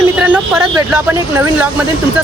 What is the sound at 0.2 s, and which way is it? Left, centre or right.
Speech, centre.